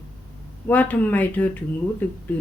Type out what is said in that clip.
ว่าทำไมเธอถึงรู้สึกตื่น